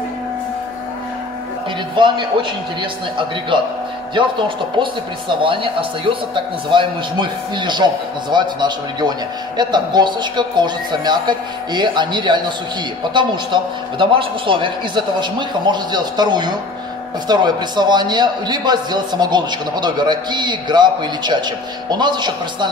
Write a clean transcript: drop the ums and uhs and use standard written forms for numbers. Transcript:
Перед вами очень интересный агрегат. Дело в том, что после прессования остается так называемый жмых или жом, как называют в нашем регионе. Это косточка, кожица, мякоть, и они реально сухие. Потому что в домашних условиях из этого жмыха можно сделать второе прессование, либо сделать самогоночку наподобие ракии, граппы или чачи. У нас за счет профессионального